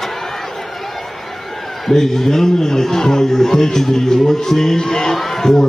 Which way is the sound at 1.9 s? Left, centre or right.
Centre.